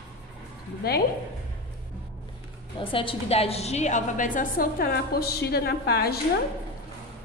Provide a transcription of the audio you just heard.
Tudo bem? Então, essa atividade de alfabetização está na apostila, na página.